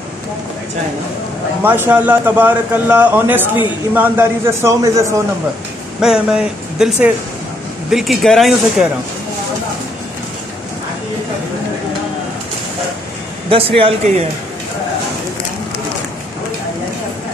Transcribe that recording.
माशाअल्लाह तबारकल्लाह, ऑनेस्टली ईमानदारी से 100 में से 100 नंबर। मैं दिल से, दिल की गहराइयों से कह रहा हूँ। 10 रियाल के ये है।